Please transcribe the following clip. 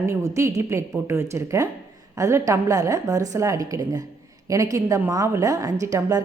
தண்ணி ஊற்றி இட்லி பிளேட் போட்டு வச்சுருக்கேன். அதில் டம்ளரை வரிசலாக அடிக்கிடுங்க. எனக்கு இந்த மாவில் 5 டம்ளர்.